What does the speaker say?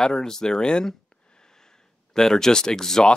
Patterns they're in that are just exhausting.